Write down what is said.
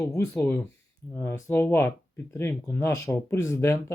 Висловив слова підтримку нашого президента.